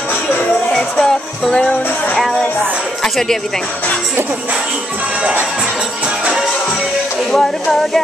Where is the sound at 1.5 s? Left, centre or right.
Centre.